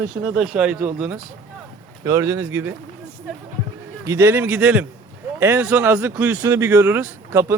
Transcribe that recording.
Dışına da şahit oldunuz. Gördüğünüz gibi. Gidelim gidelim. En son Azık Kuyusu'nu bir görürüz. Kapının